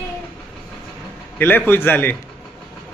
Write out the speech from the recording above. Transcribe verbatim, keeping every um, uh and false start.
ती लय खुश झाली.